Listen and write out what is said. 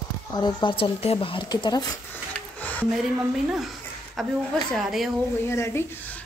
और एक बार चलते हैं बाहर की तरफ। मेरी मम्मी ना अभी ऊपर से आ रही है, हो गई है रेडी।